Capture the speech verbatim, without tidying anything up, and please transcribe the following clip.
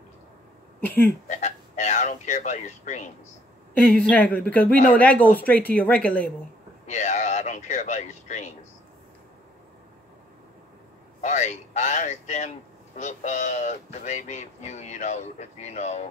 And I don't care about your streams. Exactly, because we know that goes straight to your record label. Yeah, I, I don't care about your streams. All right, I understand, look, uh, DaBaby, if you, you know, if you know,